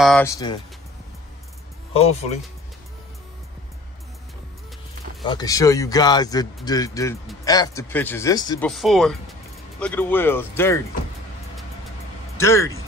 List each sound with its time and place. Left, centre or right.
0.0 s speech: centre
2.0 s speech: left
5.2 s speech: centre
12.4 s speech: centre